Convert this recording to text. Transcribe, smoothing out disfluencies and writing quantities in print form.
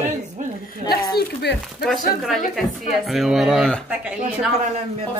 لا حسن الكبير. وشكرا لك السي ياسين. ايوا راه. يعطيك علينا. شكرا.